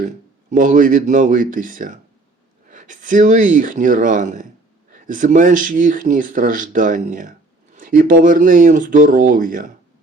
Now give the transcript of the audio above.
Могли відновитися. Зціли їхні рани, зменш їхні страждання і поверни їм здоров'я.